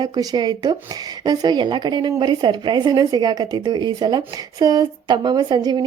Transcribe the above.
ಖುಷಿ ಆಯಿತು. ಸೊ ಎಲ್ಲ ಕಡೆ ನಂಗೆ ಬರೀ ಸರ್ಪ್ರೈಸನ್ನು ಸಿಗಾಕತ್ತಿದ್ದು ಈ ಸಲ. ಸೊ ತಮ್ಮಮ್ಮ ಸಂಜೀವಿನಿ.